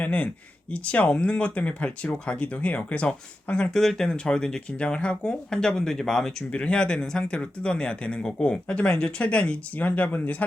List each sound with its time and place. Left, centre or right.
0.0 s speech: left; by 6.3 s centre
6.5 s speech: left